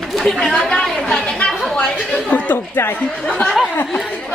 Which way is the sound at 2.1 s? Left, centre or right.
Left.